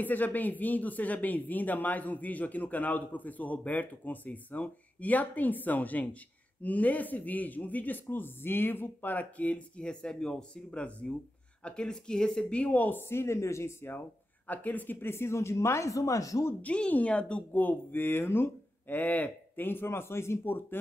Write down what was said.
Seja bem-vindo, seja bem-vinda a mais um vídeo aqui no canal do professor Roberto Conceição. E atenção, gente, nesse vídeo, um vídeo exclusivo para aqueles que recebem o Auxílio Brasil, aqueles que recebiam o auxílio emergencial, aqueles que precisam de mais uma ajudinha do governo, tem informações importantes.